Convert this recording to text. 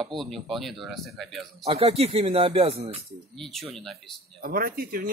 По поводу невыполнения должностных обязанностей. А каких именно обязанностей? Ничего не написано. Обратите внимание.